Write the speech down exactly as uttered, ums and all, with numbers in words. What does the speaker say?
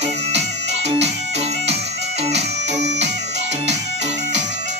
(no speech)